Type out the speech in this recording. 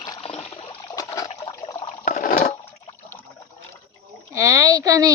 এই এখানে।